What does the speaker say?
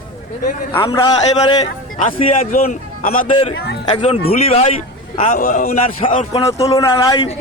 আমরা এবারে আসি একজন আমাদের একজন ঢুলি ভাই, ওনার কোনো তুলনা নাই।